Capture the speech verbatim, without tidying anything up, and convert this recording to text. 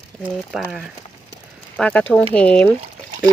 อันนี้ปลา ปลากระทงเหม